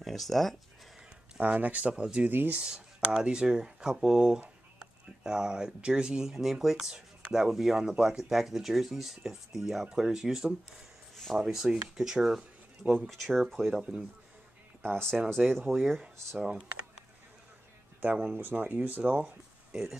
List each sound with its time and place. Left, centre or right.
0.0 s speech: centre
1.4 s speech: right
2.2 s speech: right
2.6 s speech: centre
15.3 s speech: centre
18.1 s speech: centre
18.4 s speech: right
19.7 s speech: centre